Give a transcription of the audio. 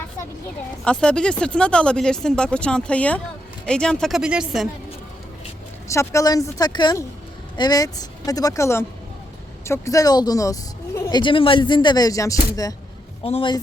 Asabiliriz. Asabilir, sırtına da alabilirsin bak o çantayı. Ecem takabilirsin. Şapkalarınızı takın. Evet, hadi bakalım. Çok güzel oldunuz. Ecem'in valizini de vereceğim şimdi. Onun valizi.